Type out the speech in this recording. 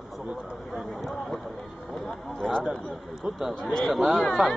Tuta, questa, ma fa.